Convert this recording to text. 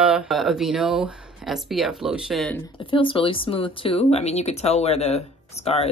Aveeno SPF lotion. It feels really smooth too. I mean, you could tell where the scar